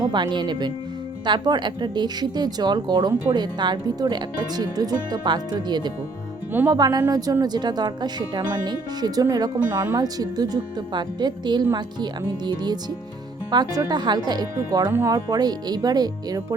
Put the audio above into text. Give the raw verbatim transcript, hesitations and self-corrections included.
বানিয়ে নেবেন। তারপর একটা ডেকচিতে জল গরম করে তার ভিতরে একটা ছিদ্রযুক্ত পাত্র দিয়ে দেব। মোমো বানানোর জন্য যেটা দরকার সেটা আমার নেই, সেজন্য এরকম নর্মাল ছিদ্রযুক্ত পাত্রে তেল মাখিয়ে আমি দিয়ে দিয়েছি। পাত্রটা হালকা একটু গরম হওয়ার পরেই এইবারে এর ওপরে।